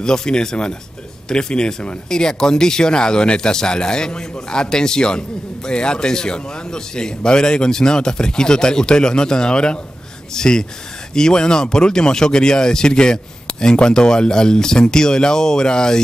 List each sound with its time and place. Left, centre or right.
0.0 s speech: centre